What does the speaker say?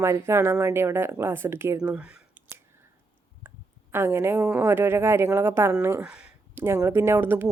കാണാൻ വേണ്ടി അവിടെ ക്ലാസ് എടുക്കുകയായിരുന്നു. അങ്ങനെ ഓരോരോ കാര്യങ്ങളൊക്കെ പറഞ്ഞ് ഞങ്ങൾ പിന്നെ അവിടുന്ന്.